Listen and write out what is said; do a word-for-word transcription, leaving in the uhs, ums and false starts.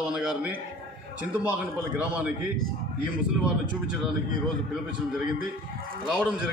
గారిని చింతమాకనపల్లి గ్రామానికి ఈ ముసలి వారిని చూపించడానికి ఈరోజు పిలిపించడం జరిగింది, రావడం జరిగింది.